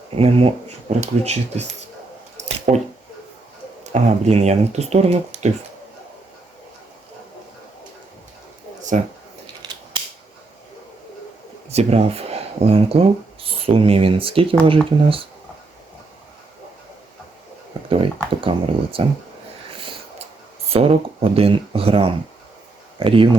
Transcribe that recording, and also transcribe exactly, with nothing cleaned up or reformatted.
Не можу переключитись. Ой. А, блін, я не в ту сторону крутив. Все. Зібрав Леон Клоу. В сумі він скільки важить у нас? Так, давай до камери лицем. сорок один грам. Рівно.